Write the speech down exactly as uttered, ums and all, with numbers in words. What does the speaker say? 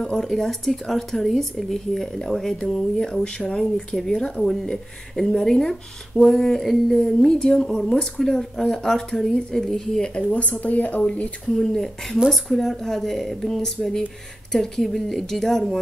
Or elastic arteries اللي هي الأوعية الدموية أو الشرايين الكبيرة أو المرنة، وال medium or muscular arteries اللي هي الوسطية أو اللي تكون muscular. هذا بالنسبة لتركيب الجدار.